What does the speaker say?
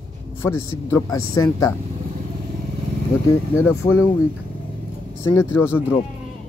46 drop at center. Okay, then the following week, single 3 also drop.